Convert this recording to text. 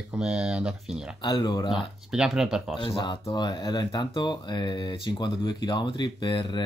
Come è andata a finire? Allora, no, spieghiamo prima il percorso. Esatto, allora intanto 52 km per